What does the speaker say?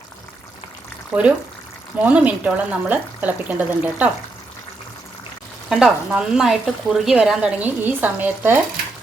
ഒരു 3 മിനിറ്റോളം നമ്മൾ തിളപ്പിക്കേണ്ടതുണ്ട് കേട്ടോ. കണ്ടോ, നന്നായിട്ട് കുറുകി വരാൻ തുടങ്ങി. ഈ സമയത്ത്